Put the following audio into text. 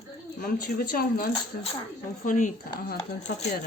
Mam ci wyciągnąć tą folijkę. Aha, ten papierek.